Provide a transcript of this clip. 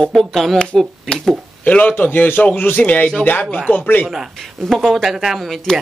Kpó gannú ɔ́ kpó bǐ kpo. Élɔ́ tɔn din ɔ́, è sɔ́ húzú sín mɛ ǎ, è ɖiɖa bǐ complet. Un kpɔ́n kɔ́xota káká mɔ mɛ tí ǎ.